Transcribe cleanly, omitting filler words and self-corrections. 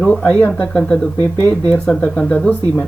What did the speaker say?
I ಅಂತಕ್ಕಂಥದ್ದು ಪೇಪೆ, there's ಅಂತಕ್ಕಂಥದ್ದು semen.